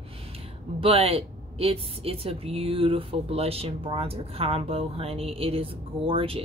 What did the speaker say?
But it's a beautiful blush and bronzer combo, honey. It is gorgeous.